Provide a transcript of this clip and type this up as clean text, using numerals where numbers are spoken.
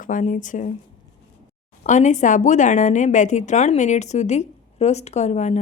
નાખવાની છે અને સાબુદાણાને 2થી 3 મિનિટ સુધી રોસ્ટ કરવાના.